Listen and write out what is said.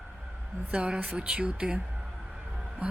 Зараз очути.